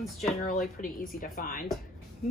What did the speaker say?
It's generally pretty easy to find.